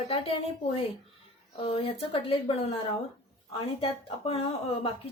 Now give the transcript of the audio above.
बटाटे आणि पोहे ह्याचं कटलेट बनवणार आहोत आणि त्यात आपण बाकी.